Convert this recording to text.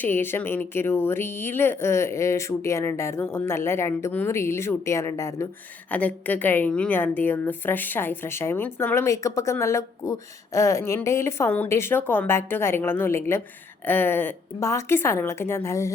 ശേഷം എനിക്കൊരു reel shoot ചെയ്യാനുണ്ടായിരുന്നു. ഒന്നല്ല, 2-3 റീല് ഷൂട്ട് ചെയ്യാനുണ്ടായിരുന്നു. അതൊക്കെ കഴിഞ്ഞ് ഞാൻ ദേ ഒന്ന് ഫ്രഷായി മീൻസ് നമ്മൾ മേക്കപ്പൊക്കെ നല്ല, എന്റെ കയ്യിൽ ഫൗണ്ടേഷനോ കോമ്പാക്റ്റോ കാര്യങ്ങളൊന്നും ഇല്ലെങ്കിലും ബാക്കി സാധനങ്ങളൊക്കെ ഞാൻ നല്ല.